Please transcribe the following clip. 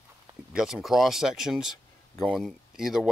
Got some cross sections going either way.